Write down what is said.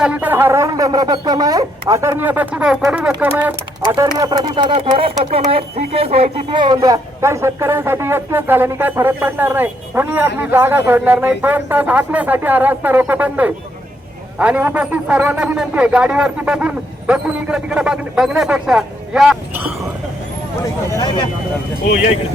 झाली तर हा राहुल डेंबरे भक्कम आहे, आदरणीय बच्चूभाऊ कडू भक्कम आहेत, आदरणीय प्रदीपदादा थोरात भक्कम आहेत. जी केस व्हायची ती होऊन द्या. काही शेतकऱ्यांसाठी एक केस झाल्याने काय फरक पडणार नाही. कुणी आपली जागा सोडणार नाही. 2 तास आपल्यासाठी हा रास्ता रोको बंद आहे. आणि उपस्थित सर्वांना विनंती आहे, गाडीवरती बघून बसून इकडे तिकडे बघण्यापेक्षा या. हो, या इकडे.